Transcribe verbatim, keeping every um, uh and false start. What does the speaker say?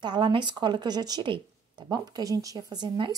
Tá lá na escola que eu já tirei, tá bom? Porque a gente ia fazer na